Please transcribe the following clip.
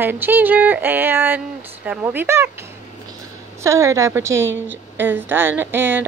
And change her, and then we'll be back. So her diaper change is done, and